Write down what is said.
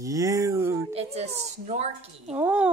Cute. It's a Snorkie. Oh.